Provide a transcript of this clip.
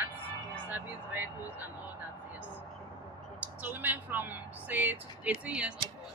Service vehicles and all that, yes. So women from, say, 18 years upwards.